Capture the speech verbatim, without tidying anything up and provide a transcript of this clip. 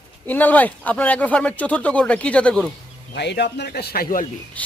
ইন্নাল ভাই, আপনার অ্যাগ্রো ফার্মের চতুর্থ গরুটা কি জাতের গরু? ভাই, এটা আপনার একটা শাহিওয়াল বিট।